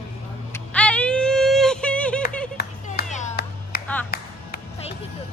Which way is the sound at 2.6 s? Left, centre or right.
Left.